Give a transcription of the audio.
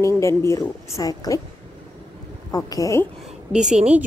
Dan biru. Saya klik. Oke. Di sini.